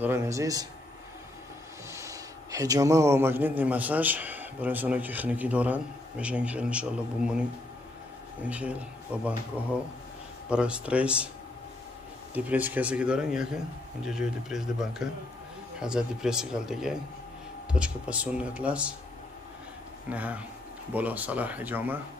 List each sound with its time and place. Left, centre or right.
0.0 s speech: centre
1.9 s speech: centre
12.4 s speech: centre
20.1 s speech: centre